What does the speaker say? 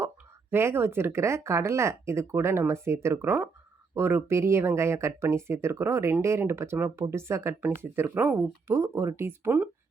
வேக வச்சுருக்கிற கடலை இது கூட நம்ம சேர்த்துருக்குறோம். ஒரு பெரிய வெங்காயம் கட் பண்ணி சேர்த்துருக்குறோம். ரெண்டே ரெண்டு பச்சை மிளகா பொடுசாக கட் பண்ணி சேர்த்துருக்குறோம். உப்பு 1 டீஸ்பூன்.